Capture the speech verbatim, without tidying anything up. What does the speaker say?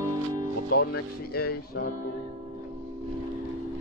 Mut onneksi ei satu.